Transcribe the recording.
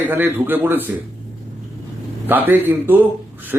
এখানে ঢুকে পড়েছে, তাতে কিন্তু।